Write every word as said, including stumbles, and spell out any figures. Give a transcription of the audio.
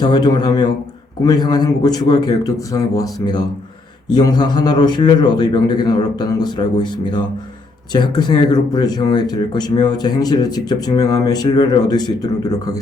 활동을 하며 꿈을 향한 행복을 추구할 계획도 구상해 보았습니다. 이 영상 하나로 신뢰를 얻어 입양되기는 어렵다는 것을 알고 있습니다. 제 학교생활 기록부를 제공해 드릴 것이며 제 행실을 직접 증명하며 신뢰를 얻을 수 있도록 노력하겠습니다.